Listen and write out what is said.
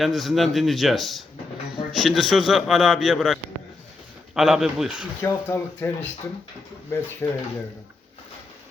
Kendisinden dinleyeceğiz. Şimdi sözü Ali abiye bırak. Ali abi buyur. 2 haftalık ter içtim. Belçika'ya geldim.